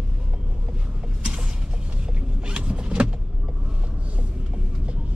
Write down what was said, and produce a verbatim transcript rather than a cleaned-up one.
(no speech)